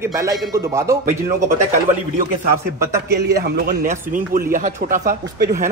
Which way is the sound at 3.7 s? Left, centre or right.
Right.